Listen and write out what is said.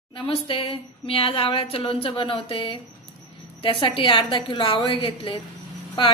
नमस्ते, मी आज आवळ्याचं लोणचं बनवते. त्यासाठी अर्धा किलो आवळे घेतले.